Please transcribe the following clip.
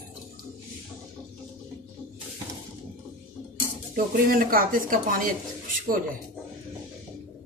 टोकरी में निकालते इसका पानी खुश्क हो जाए।